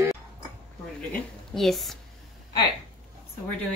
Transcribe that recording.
Ready to begin? Yes. All right. So we're doing.